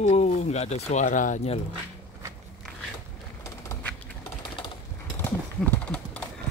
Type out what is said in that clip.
Nggak ada suaranya loh.